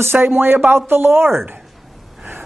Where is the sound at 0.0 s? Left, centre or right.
Right.